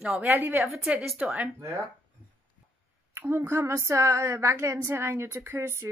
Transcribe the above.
Nå, men jeg er lige ved at fortælle historien. Ja. Hun kommer så, vagtlægen sender hende jo til Køge.